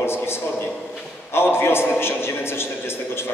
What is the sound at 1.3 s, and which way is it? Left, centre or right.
A man's voice, left.